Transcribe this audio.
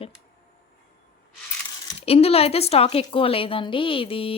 ఇందులో అయితే స్టాక్ ఎక్కువ లేదండి. ఇది.